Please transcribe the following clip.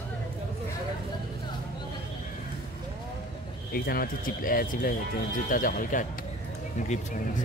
एकजना माथि चिप्ले चिप्ले, त्यो जुत्ता चाहिँ हल्का ग्रिप छैन।